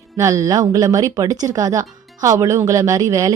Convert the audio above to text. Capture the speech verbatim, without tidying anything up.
நல்லா உங்களை மாதிரி படிச்சிருக்காதான். அவளும் உங்களை மாதிரி வேலை.